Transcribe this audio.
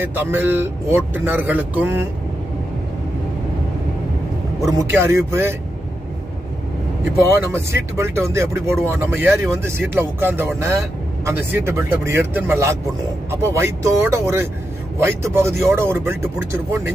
தமிழ் ஓட்டுநர்களுக்கும் ஒரு முக்கிய அறிவிப்பு. இப்போ நம்ம சீட்டு பெல்ட் வந்து எப்படி போடுவோம்? நம்ம ஏறி வந்து சீட்ல உட்கார்ந்த உடனே அந்த சீட்டு பெல்ட் அப்படி எடுத்து நம்ம லாக் பண்ணுவோம். அப்போ வயிற்று பகுதியோட ஒரு பெல்ட் பிடிச்சிருப்போம்.